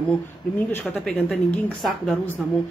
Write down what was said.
mon. Domingos ka ta peganta ningin saku di arus na mon.